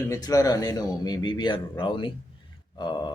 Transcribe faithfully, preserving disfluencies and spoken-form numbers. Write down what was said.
మిత్రులారా, నేను మీ బీబీఆర్ రావుని. ఆ,